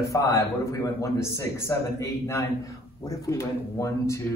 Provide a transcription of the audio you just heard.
5? What if we went 1 to 6, 7, 8, 9? What if we went 1 to